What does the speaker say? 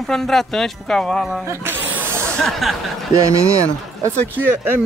Comprando hidratante pro cavalo lá. E aí, menino? Essa aqui é